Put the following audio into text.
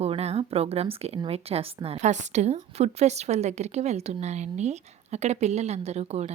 కూడా ప్రోగ్రామ్స్కి ఇన్వైట్ చేస్తున్నారు. First food festival దగ్గరికి వెళ్తున్నానండి. అక్కడ పిల్లలందరూ కూడా.